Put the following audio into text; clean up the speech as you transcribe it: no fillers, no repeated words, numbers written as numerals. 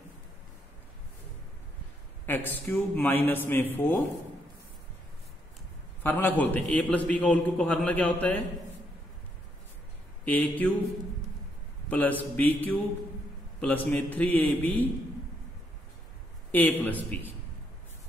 X cube minus में 4, formula खोलते हैं, ए प्लस बी का होल क्यूब का फार्मूला क्या होता है, a cube plus b cube plus में 3ab a plus b।